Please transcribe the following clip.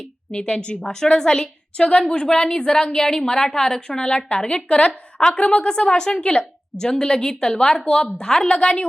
नेत्यांची भाषणं झाली. छगन भुजबळांनी जरांगे आणि मराठा आरक्षणाला टार्गेट करत आक्रमक असं भाषण केलं. जंग लगी तलवार को अब धार लगानी.